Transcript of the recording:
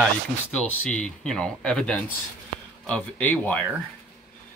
You can still see, you know, evidence of a wire.